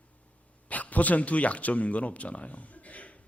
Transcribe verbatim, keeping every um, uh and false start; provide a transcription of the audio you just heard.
백 퍼센트 약점인 건 없잖아요.